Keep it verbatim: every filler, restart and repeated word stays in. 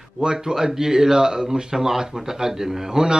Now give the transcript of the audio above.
وتؤدي إلى مجتمعات متقدمة. هنا.